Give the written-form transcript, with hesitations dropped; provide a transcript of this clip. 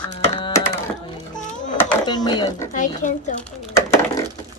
Ah, okay. Open mo yun. I can't open it.